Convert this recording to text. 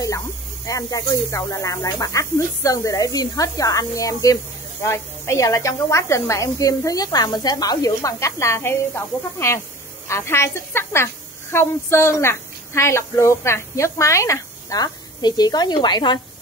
Lỏng để anh trai có yêu cầu là làm lại bạc ắt nước sơn thì để riêng hết cho anh nha em Kim. Rồi bây giờ là trong cái quá trình mà em Kim, thứ nhất là mình sẽ bảo dưỡng bằng cách là theo yêu cầu của khách hàng, thay xích sắt nè, không sơn nè, thay lọc lượt nè, nhớt máy nè, đó thì chỉ có như vậy thôi.